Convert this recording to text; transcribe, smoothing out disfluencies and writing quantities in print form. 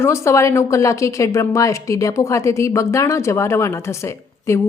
રોજ સવારે 9 કલાકે ખેડબ્રહ્મા એસટી ડેપો ખાતેથી બગદાણા જવા રવાના થશે તેવું.